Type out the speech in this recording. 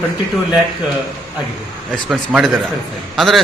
22 lac ಆಗಿದೆ. Expense ಮಾಡಿದ್ದಾರೆ. Expense ಆಗಿದೆ. ಅಂದರೆ.